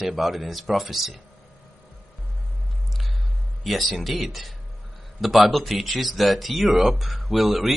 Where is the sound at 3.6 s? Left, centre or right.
Centre.